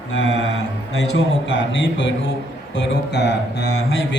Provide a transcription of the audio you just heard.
ในช่วงโอกาสนี้เปิดโอกาสให้เว